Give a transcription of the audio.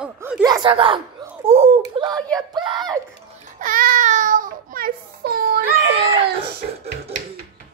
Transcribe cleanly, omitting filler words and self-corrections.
Yes, I got. Oh, plug your back. Ow, my phone push.